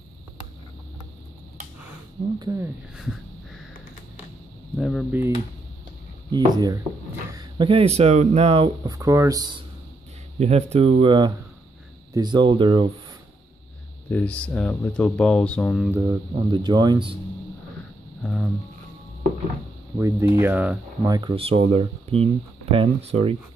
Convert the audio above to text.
Okay. Never be easier. Okay, so now of course you have to desolder of these little balls on the joints with the micro solder pen, sorry.